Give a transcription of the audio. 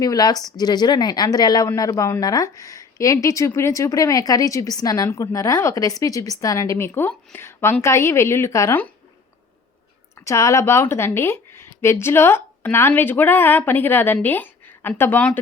మీ vlogs 009. అందరు ఎలా ఉన్నారు? బాగున్నారా? ఏంటి చూపిడే కర్రీ చూపిస్తున్నాను అనుకుంటున్నారా? ఒక రెసిపీ చూపిస్తానండి మీకు. వంకాయ వెల్లుల్లి కారం చాలా బాగుంటుందండి. వెజ్లో నాన్ వెజ్ కూడా పనికిరాదండి, అంత బాగుంటుంది.